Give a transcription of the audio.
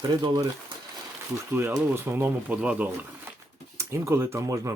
3 долари коштує, але в основному по 2 долари. Інколи там можна.